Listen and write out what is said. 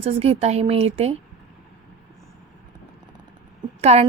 घेत आहे मी इथे, कारण.